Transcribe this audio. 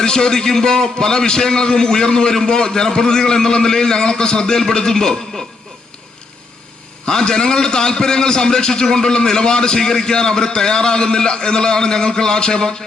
പരിശോധിക്കുമ്പോൾ പല വിഷയങ്ങൾക്കും ഉയർന്നു വരുമ്പോൾ ജനപ്രതിനിധികൾ എന്നുള്ള നിലയിൽ ഞങ്ങളൊക്കെ ശ്രദ്ധയിൽപ്പെടുത്തുമ്പോൾ ആ ജനങ്ങളുടെ താല്പര്യങ്ങൾ സംരക്ഷിച്ചുകൊണ്ടുള്ള നിലപാട് സ്വീകരിക്കാൻ അവർ തയ്യാറാകുന്നില്ല എന്നുള്ളതാണ് ഞങ്ങൾക്കുള്ള ആക്ഷേപം.